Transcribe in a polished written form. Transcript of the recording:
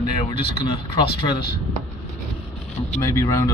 There, we're just gonna cross thread it, maybe round it.